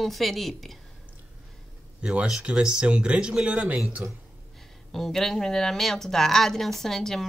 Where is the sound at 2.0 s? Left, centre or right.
Centre.